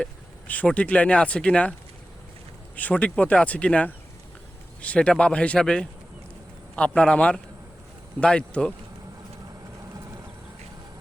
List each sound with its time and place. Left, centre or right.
0.0 s speech: centre
2.7 s speech: centre